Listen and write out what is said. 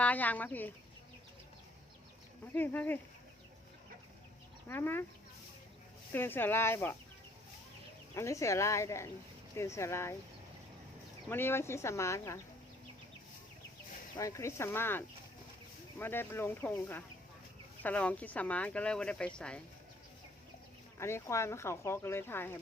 ลายางมาพี่ มาพี่ มาพี่ มา มา ตื่นเสือลายบ่ อันนี้เสือลายเด้อ ตื่นเสือลาย มื้อนี้วันคริสต์มาสค่ะ วันคริสต์มาส ไม่ได้ไปลงธงค่ะ ฉลองคริสต์มาสก็เลยบ่ได้ไปไส อันนี้ควายมันเข้าคอกก็เลยถ่ายให้